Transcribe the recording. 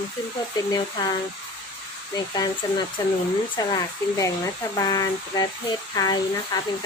ขึ้นเพื่อเป็นแนวทางในการสนับสนุนสลากกินแบ่งรัฐบาลประเทศไทยนะคะเป็น